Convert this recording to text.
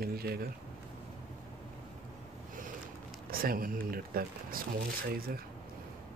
मिल जाएगा 700 तक। Small size है।